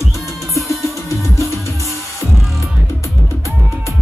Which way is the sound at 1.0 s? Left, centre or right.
Left.